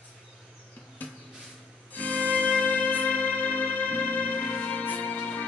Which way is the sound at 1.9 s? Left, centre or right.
Left.